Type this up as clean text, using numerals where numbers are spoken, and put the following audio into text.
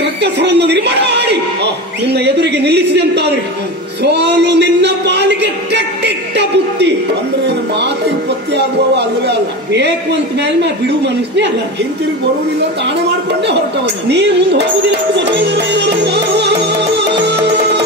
ರಕ್ಕಸರನ್ನು ನಿರ್ಮಾಣ ಮಾಡಿ ನಿನ್ನ ಎದುರಿಗೆ ನಿಲ್ಲಿಸಿದೆ ಅಂತಾದ್ರೆ ಸೋಲು ನಿನ್ನ ಪಾಲಿಗೆ ಕಟ್ಟಿಟ್ಟ ಬುತ್ತಿ. ಅಂದ್ರೆ ಮಾತಿಗೆ ಪತ್ತೆ ಆಗುವವ ಅಲ್ಲವೇ ಅಲ್ಲ. ಬೇಕು ಅಂತ ಮೇಲೆ ಬಿಡುವ ಮನುಷ್ಯನೇ ಅಲ್ಲ. ಹಿಂತಿರುಗಿ ಬರುವುದಿಲ್ಲ ಅಂತ ಆಣೆ ಮಾಡಿಕೊಂಡೇ ಹೊರಟವ. ನೀ ಮುಂದೆ ಹೋಗುದಿಲ್ಲ.